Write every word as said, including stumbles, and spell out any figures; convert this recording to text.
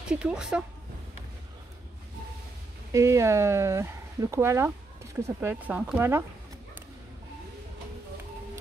Petit ours. Et euh, le koala. Qu'est-ce que ça peut être ça? Un koala?